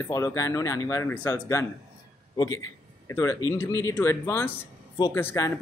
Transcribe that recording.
Follow කරන්න ඕනේ අනිවාර්යෙන් රිසල්ට්ස් ගන්න. ඕකේ. එතකොට ඉන්ටර්මීඩියට් ටු ඇඩ්වාන්ස් ෆෝකස් කරන්න.